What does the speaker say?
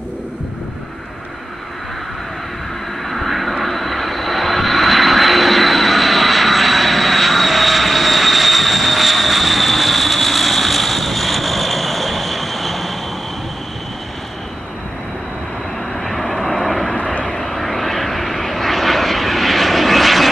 (no speech)